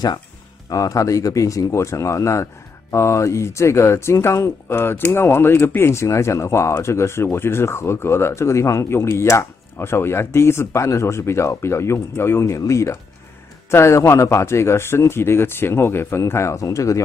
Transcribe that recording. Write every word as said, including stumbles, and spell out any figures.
下啊，它的一个变形过程啊。那呃，以这个金刚呃金刚王的一个变形来讲的话啊，这个是我觉得是合格的。这个地方用力压啊，稍微压，第一次搬的时候是比较比较用要用一点力的。再来的话呢，把这个身体的一个前后给分开啊，从这个地方。